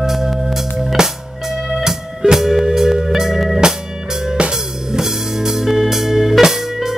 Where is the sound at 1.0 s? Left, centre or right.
Centre.